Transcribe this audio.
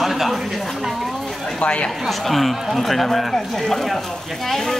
Quay à? Ừ, quay camera.